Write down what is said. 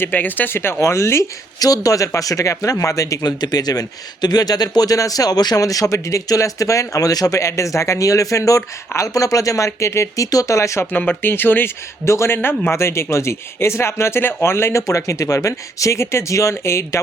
যে প্যাকেজটা সেটা অনলি 14,500 টাকা আপনারা মাদানী টেকনোলজিতে পেয়ে যাবেন। তো ভিউয়ার, যাদের প্রয়োজন আছে অবশ্যই আমাদের শপে ডিরেক্ট চলে আসতে পারেন। আমাদের শপের address Dhaka new elephant road, Alpana plaza মার্কেটের তৃতীয় তলায়, শপ নাম্বার 319, দোকানের নাম মাদানী টেকনোলজি। এছাড়া আপনারা চাইলে অনলাইনে প্রোডাক্ট নিতে পারবেন, সেই ক্ষেত্রে 018।